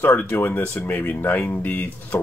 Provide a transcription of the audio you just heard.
Started doing this in maybe 93.